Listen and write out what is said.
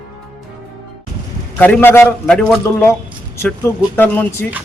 కరీంనగర్ నడిబొడ్డుల్లో చెట్టు గుట్టల నుంచి